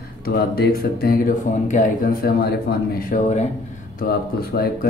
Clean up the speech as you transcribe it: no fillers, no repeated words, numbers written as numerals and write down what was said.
तो आप देख सकते हैं कि जो फ़ोन के आइकन्स है हमारे फ़ोन में शो हो रहे हैं। तो आपको स्वाइप।